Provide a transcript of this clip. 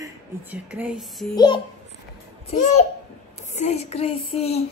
Idzie Gracie. Cześć, cześć Gracie.